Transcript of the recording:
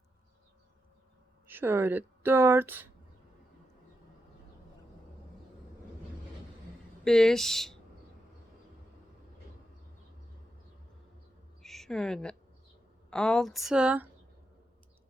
Şöyle 4, 5, şöyle 6.